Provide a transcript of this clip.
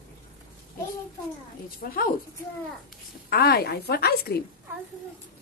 H for house. I for ice cream.